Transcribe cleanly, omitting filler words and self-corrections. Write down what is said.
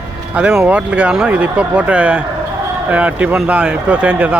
அதே மாதிரி ஹோட்டலுக்காரனும் இது இப்போ போட்ட டிஃபன் தான், இப்போ செஞ்சது தான்.